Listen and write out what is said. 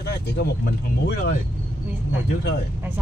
Đó chỉ có một mình thằng Muối thôi, ngồi trước thôi.